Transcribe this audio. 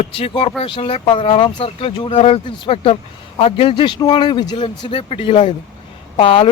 കൊച്ചി കോർപ്പറേഷനിലെ 16-ാം circle junior health inspector Akhil ജിഷ്ണുവാണ് വിജിലൻസിന്റെ പിടിയിലായത്.